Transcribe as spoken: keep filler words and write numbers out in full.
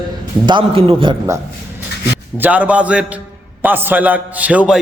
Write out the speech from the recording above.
দাম কিন্তু ফ্যাক্ট না। যার বাজেট পাঁচ ছয় লাখ, সেও ভাই।